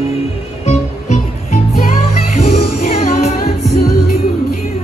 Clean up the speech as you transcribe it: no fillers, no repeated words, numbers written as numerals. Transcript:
Tell me who can I run to?